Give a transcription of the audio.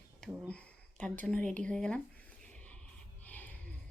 তো তার জন্য রেডি হয়ে গেলাম।